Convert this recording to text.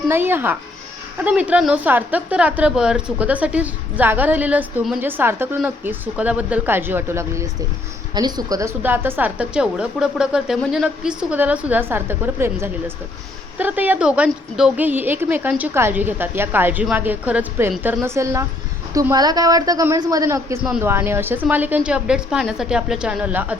नाही हा. आता मित्रांनो, सार्थक तर रात्रभर सुखदासाठी जागा राहिलेला असतो, म्हणजे सार्थकला नक्कीच सुखदाबद्दल काळजी वाटू लागलेली असते. आणि सुखदासुद्धा आता सार्थकच्या एवढं पुढं पुढं करते, म्हणजे नक्कीच सुखदाला सुद्धा सार्थकवर प्रेम झालेलं असतं. तर आता या दोघेही एकमेकांची काळजी घेतात. या काळजीमागे खरंच प्रेम तर नसेल ना? तुम्हाला काय वाटतं कमेंट्समध्ये नक्कीच नोंदवा आणि असेच मालिकांचे अपडेट्स पाहण्यासाठी आपल्या चॅनलला.